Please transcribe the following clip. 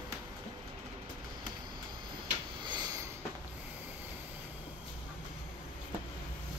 (no speech)